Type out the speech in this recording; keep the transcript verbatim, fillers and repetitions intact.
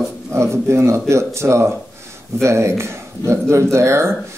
Have been a bit uh, vague. They're there.